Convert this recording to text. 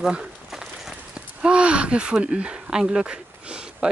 Aber oh, gefunden. Ein Glück.